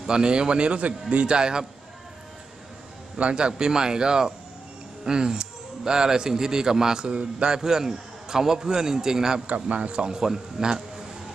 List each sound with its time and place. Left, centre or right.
0.0 s speech: centre
3.2 s a man's voice: right
7.5 s a man's voice: centre
9.5 s speech: right
10.0 s a man's voice: centre